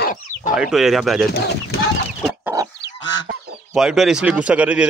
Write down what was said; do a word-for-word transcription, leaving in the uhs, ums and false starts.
White यार यहाँ पे आ जाती है। वाइट वायर इसलिए गुस्सा कर रही थी।